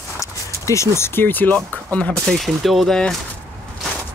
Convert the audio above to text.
Additional security lock on the habitation door there.